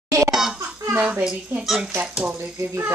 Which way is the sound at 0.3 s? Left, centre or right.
Centre.